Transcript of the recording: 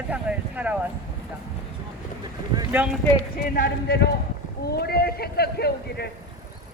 세상을 살아왔습니다. 명색 제 나름대로 오래 생각해 오기를.